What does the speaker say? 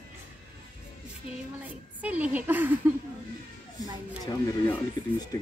के मलाई यसै लेखेको। मेरो यहाँ अलिकति मिस्टेक।